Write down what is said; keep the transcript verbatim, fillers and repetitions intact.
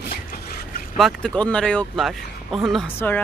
Baktık onlara yoklar. Ondan sonra.